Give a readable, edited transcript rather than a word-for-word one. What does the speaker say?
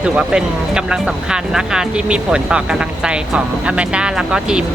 ถือว่าเป็นกำลังสำคัญนะคะ ที่มีผลต่อกำลังใจของอแมนด้าแล้วก็ทีม